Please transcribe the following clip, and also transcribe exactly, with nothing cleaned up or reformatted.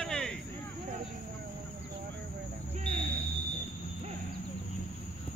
Try to be more along the water where there might be more people.